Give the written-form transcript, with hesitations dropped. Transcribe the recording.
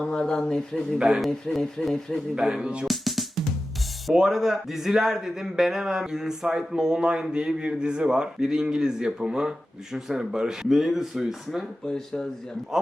Adamlardan nefret ediyorum. Nefret, nefret, nefret ediyorum. Ben hiç. Bu arada diziler dedim, ben hemen Inside No Nine diye bir dizi var. Bir İngiliz yapımı. Düşünsene Barış. Neydi su ismi? Barış Özcan.